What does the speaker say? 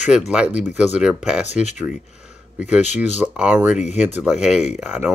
Tread lightly because of their past history, because she's already hinted like, hey, I